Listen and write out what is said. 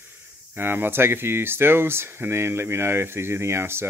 I'll take a few stills and then let me know if there's anything else.